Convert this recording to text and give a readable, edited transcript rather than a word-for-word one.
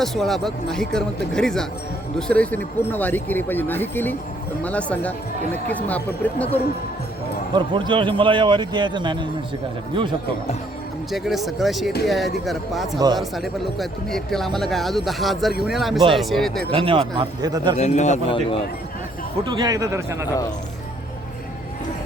सोहळा बघ, नाही कर तर घरी जा. दुसऱ्या दिवशी त्यांनी पूर्ण वारी केली पाहिजे. नाही केली तर मला सांगा की नक्कीच मग आपण प्रयत्न करू. बरं, पुढच्या वर्षी मला या वारीत यायचं, मॅनेजमेंट शिकायसाठी येऊ शकतो का? आमच्याकडे 1100 येते आहे अधिकार, 5000 5.5 लोक आहेत. तुम्ही एकट्याला आम्हाला काय अजून 10,000 घेऊन या ना, आम्ही सेवेत आहेत. धन्यवाद. एकदा दर्शन धन्यवाद. परत एकदा. फोटो घ्या एकदा दर्शनाचा.